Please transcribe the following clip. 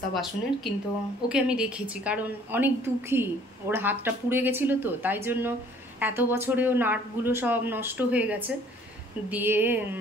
বাসনের, কিন্তু ওকে আমি রেখেছি কারণ অনেক দুঃখী, ওর হাতটা পুড়ে গেছিলো তো, তাই জন্য এত বছরেও নার্ভগুলো সব নষ্ট হয়ে গেছে। দিয়ে।